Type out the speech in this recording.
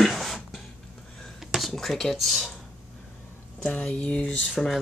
Some crickets that I use for my